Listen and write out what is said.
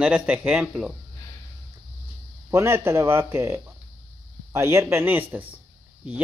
Este ejemplo. Ponétele, va, que ayer veniste.